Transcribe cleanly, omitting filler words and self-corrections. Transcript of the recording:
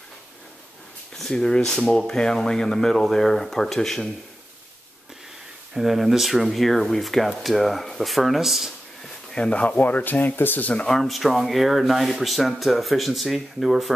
You can see there is some old paneling in the middle there, a partition. And then in this room here, we've got the furnace and the hot water tank. This is an Armstrong Air, 90% efficiency, newer furnace.